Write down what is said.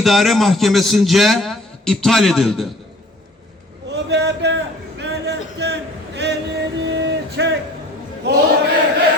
İdare Mahkemesi'nce iptal edildi. OBB meletten elini çek. OBB.